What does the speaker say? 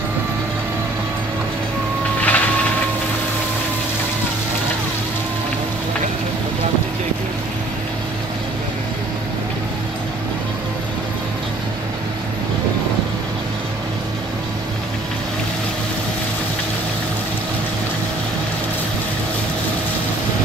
(no speech)